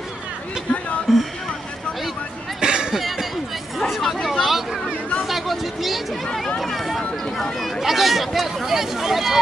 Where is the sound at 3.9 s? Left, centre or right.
Centre.